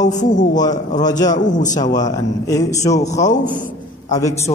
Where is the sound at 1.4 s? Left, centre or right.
Left.